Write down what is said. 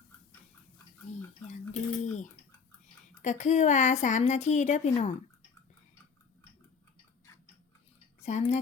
นี่อย่างดี ก็คือว่า 3 นาทีเด้อพี่น้อง 3 นา